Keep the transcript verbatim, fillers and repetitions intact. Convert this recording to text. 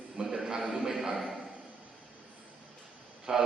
มันจะทันหรือไม่ทัน ถ้า